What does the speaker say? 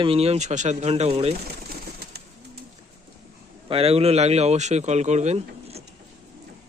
Minimum 6-7 ঘন্টা ওড়ে। পায়রাগুলো লাগলে অবশ্যই কল করবেন।